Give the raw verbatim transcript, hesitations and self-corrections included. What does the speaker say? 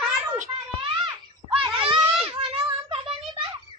હારું. ઓને આમ ખબર નહીં પડે.